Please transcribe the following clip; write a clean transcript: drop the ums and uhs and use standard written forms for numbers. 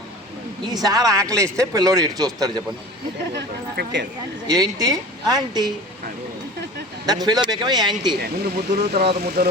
ఈసారి ఆకలేస్తే పిల్లోడు ఎటు చూస్తాడు చెప్పండి? ఏంటి aunty? That fellow become aunty. ముందు ముద్దులు, తర్వాత ముద్దలు.